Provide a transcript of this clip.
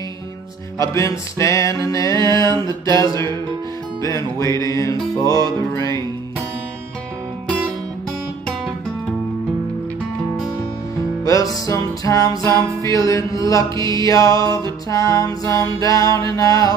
I've been standing in the desert, been waiting for the rain. Well, sometimes I'm feeling lucky, other times I'm down and out.